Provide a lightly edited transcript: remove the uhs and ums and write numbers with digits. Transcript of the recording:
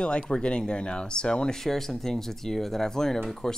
Feel like we're getting there now, so I want to share some things with you that I've learned over the course.